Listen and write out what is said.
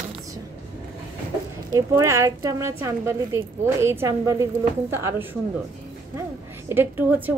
আচ্ছা, এরপরে আরেকটা আমরা চাঁদবালি দেখবো। এই চাঁদবালিগুলো কিন্তু আরো সুন্দর। হ্যাঁ, এটা একটু হচ্ছে।